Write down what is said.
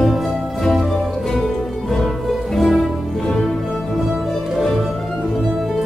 (no speech)